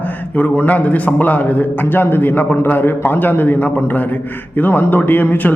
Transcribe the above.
இவருக்கு 1ஆம் தேதி சம்பளம் ஆகுது, 5ஆம் தேதி என்ன பண்ணுறாரு, 5ஆம் தேதி என்ன பண்ணுறாரு, இதுவும் வந்தோட்டியே மியூச்சுவல்.